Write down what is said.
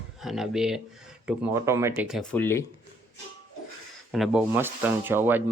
અને બે ટૂંકમાં ઓટોમેટિક છે ફૂલ્લી અને બહુ મસ્તનું છે અવાજ.